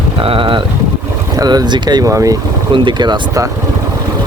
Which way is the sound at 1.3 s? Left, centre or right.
Right.